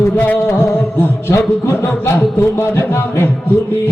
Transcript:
রব। সব গুণগান তোমার নামে, তুমি।